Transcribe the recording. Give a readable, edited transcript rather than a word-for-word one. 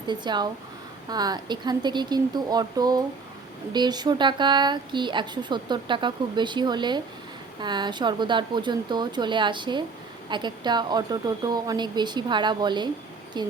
চাও, এখান থেকে কিন্তু অটো 150 টাকা কি 170 টাকা খুব বেশি হলে স্বর্গদ্বার পর্যন্ত চলে আসে। এক একটা অটো টোটো অনেক বেশি ভাড়া বলে।